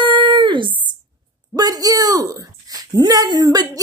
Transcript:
But you, nothing but